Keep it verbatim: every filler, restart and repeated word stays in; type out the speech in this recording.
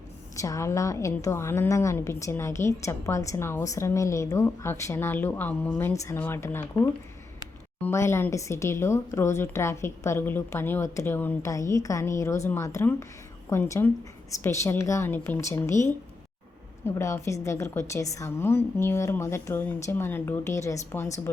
చాలా ఎంతో ఆనందంగా అనిపించింది నాకు. చెప్పాల్సిన అవసరమే లేదు ఆ క్షణాలు, ఆ మూమెంట్స్ అనమాట నాకు. ముంబై లాంటి సిటీలో రోజు ట్రాఫిక్, పరుగులు, పని ఒత్తిడి ఉంటాయి. కానీ ఈరోజు మాత్రం కొంచెం స్పెషల్గా అనిపించింది. ఇప్పుడు ఆఫీస్ దగ్గరకు వచ్చేసాము. న్యూ ఇయర్ మొదటి రోజు నుంచి మన డ్యూటీ రెస్పాన్సిబిలిటీ.